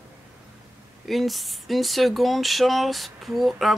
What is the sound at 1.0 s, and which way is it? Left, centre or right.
Speech, centre.